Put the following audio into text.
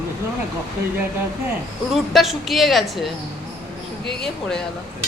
রুটটা শুকিয়ে গেছে, শুকিয়ে গিয়ে পড়ে গেল।